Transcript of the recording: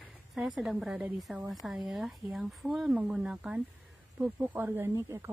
Saya sedang berada di sawah saya yang full menggunakan pupuk organik Eco.